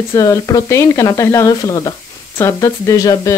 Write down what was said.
البروتين كنعطيه لها غير في الغدا، تغدات déjà.